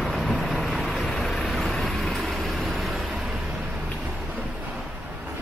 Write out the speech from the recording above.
(no speech)